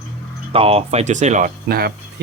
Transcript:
ต่อไฟจุดไส้หลอดนะครับ